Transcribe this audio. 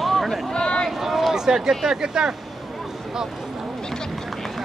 Turn it. Get there, get there, get there. Oh.